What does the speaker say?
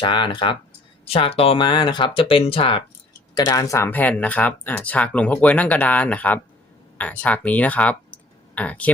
ชานะครับ ฉากต่อมานะครับจะเป็นฉากกระดาน3แผ่นนะครับฉากหลวงพ่อกลวยนั่งกระดานนะครับ ฉากนี้นะครับ เข้ม